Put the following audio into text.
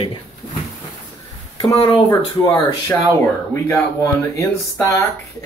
Come on over to our shower. We got one in stock.